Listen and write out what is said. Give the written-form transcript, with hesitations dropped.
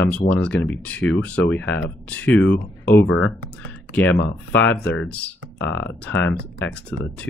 Times 1 is going to be 2, so we have 2 over gamma 5/3 times x to the 2.